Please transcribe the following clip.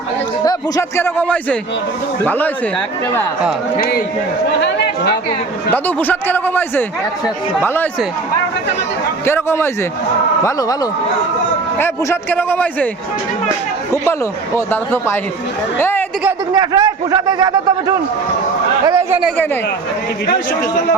এ প্রসাদ কিরকম হয়েছে? ভালো হয়েছে? হ্যাঁ। দাদু, প্রসাদ কিরকম হয়েছে? ভালো হয়েছে? কিরকম হয়েছে? ভালো ভালো। এ প্রসাদ কিরকম হয়েছে? খুব ভালো। ও দাদা তো পাই। এ এদিকে এদিকে নিয়ে আসো। এই প্রসাদ এই দাদা তো মিঠুন। এই।